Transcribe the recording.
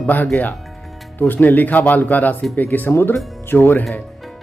बह गया। तो उसने लिखा बालुका राशि पे कि समुद्र चोर है।